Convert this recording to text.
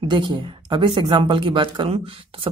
देखिए अब इस एग्जाम्पल की बात करूं तो।